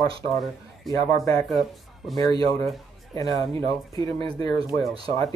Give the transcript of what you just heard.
Our starter. We have our backup with Mariota, and Peterman's there as well. So I